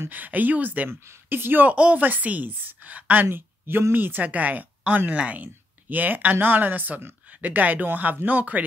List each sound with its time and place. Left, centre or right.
0.1 s a woman's voice: right
1.7 s speech: right
2.0 s a woman's voice: right